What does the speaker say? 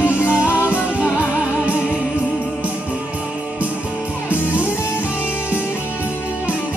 Love of mine.